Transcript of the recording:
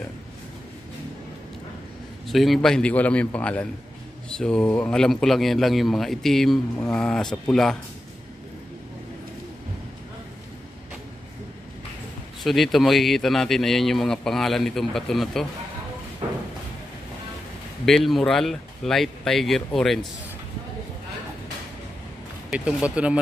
So yung iba hindi ko alam yung pangalan. So ang alam ko lang yan lang yung mga itim, mga sa pula. So dito makikita natin, ayan yung mga pangalan nitong bato na to. Bell Moral Light Tiger Orange. Itong bato naman